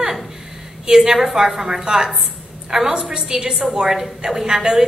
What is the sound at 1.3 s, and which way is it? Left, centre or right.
A woman's voice, centre.